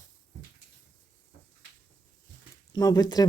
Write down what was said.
Мабуть, треба.